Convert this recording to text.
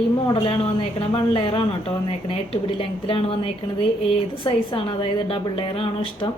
ഈ മോഡലാണ് വന്നേക്കണത്. One layer ആണ് കേട്ടോ വന്നേക്കണത്. 8 പിടി ലെങ്ത്തിലാണ് വന്നേക്കണത്. ഏത് സൈസാണ്, അതായത് ഡബിൾ ലെയർ ആണോ ഇഷ്ടം.